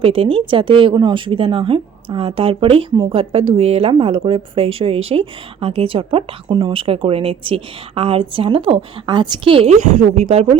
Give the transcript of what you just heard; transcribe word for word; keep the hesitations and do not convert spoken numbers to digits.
পেতে নিই যাতে কোনো অসুবিধা না হয়। তারপরেই মুখ হাত পা ধুয়ে এলাম, ভালো করে ফ্রেশ হয়ে এসেই আগে চটপট ঠাকুর নমস্কার করে নিচ্ছি। আর জানো তো, আজকে রবিবার বলে।